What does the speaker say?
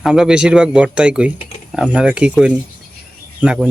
আমরা বেশিরভাগ ভর্তাই কই, আপনারা কি কইন না কইন।